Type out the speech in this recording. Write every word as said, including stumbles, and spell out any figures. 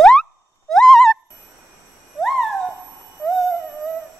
(no speech)